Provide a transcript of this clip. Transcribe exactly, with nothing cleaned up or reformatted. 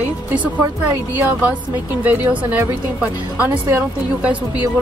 They support the idea of us making videos and everything, but honestly, I don't think you guys will be able